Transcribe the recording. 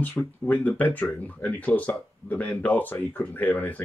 Once we were in the bedroom and you closed the main door, so you couldn't hear anything.